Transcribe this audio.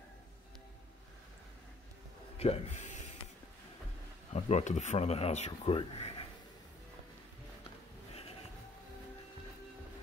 Okay. I'll go out to the front of the house real quick.